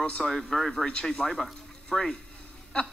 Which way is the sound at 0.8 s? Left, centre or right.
Left.